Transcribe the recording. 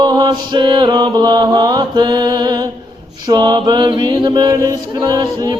Бога щиро благати, щоб він милість хресні.